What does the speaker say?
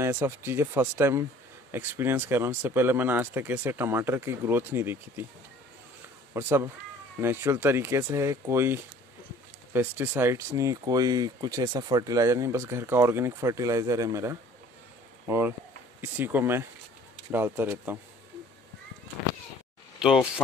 ये सब चीज़ें first time experience कर रहा हूँ। इससे पहले मैंने आज तक ऐसे टमाटर की ग्रोथ नहीं देखी थी। और सब नेचुरल तरीके से है, कोई पेस्टिसाइड्स नहीं, कोई कुछ ऐसा फर्टिलाइज़र नहीं, बस घर का ऑर्गेनिक फर्टिलाइज़र है मेरा और इसी को मैं डालता रहता हूँ। तो।